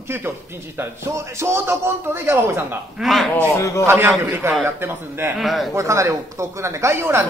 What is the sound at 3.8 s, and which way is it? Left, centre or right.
A man's voice, right.